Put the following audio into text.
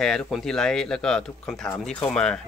ร์ทุกคนที่ไลค์แล้วก็ทุกคำถามที่เข้ามา